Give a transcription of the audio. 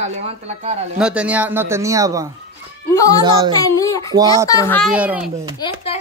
Levanta la cara, levanta. No tenía, va. No, no tenía. Cuatro nos dieron, ve.